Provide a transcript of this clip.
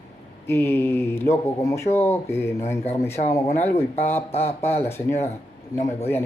Y loco como yo, que nos encarnizábamos con algo y pa, pa, pa, la señora no me podía ni.